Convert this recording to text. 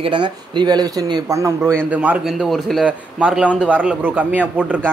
கேட்டாங்க. ரீவேல்யூவேஷன் பண்ணோம் ப்ரோ, எந்த மார்க் வந்து ஒரு சில மார்க்லாம் வந்து வரல ப்ரோ, கம்மியாக போட்டிருக்காங்க.